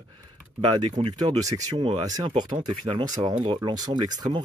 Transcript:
des conducteurs de section assez importantes et finalement ça va rendre l'ensemble extrêmement